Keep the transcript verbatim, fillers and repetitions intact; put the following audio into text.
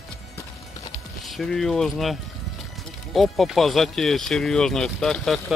Серьезно. Опа-па, затея серьезная. Так, так, так.